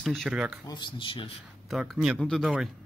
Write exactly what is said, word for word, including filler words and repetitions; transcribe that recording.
Червяк. Офисный червь. Так, нет, ну ты давай.